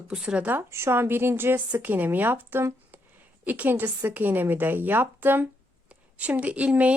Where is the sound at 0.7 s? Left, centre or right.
Right.